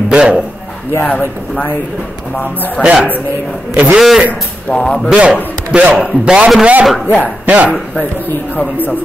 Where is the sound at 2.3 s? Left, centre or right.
Left.